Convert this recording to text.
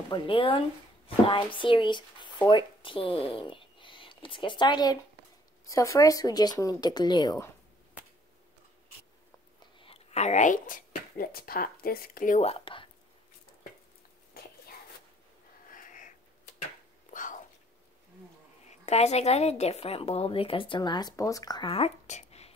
Balloon Slime Series 14. Let's get started. So first we just need the glue. Alright, let's pop this glue up. Okay. Whoa. Guys, I got a different bowl because the last bowl's cracked.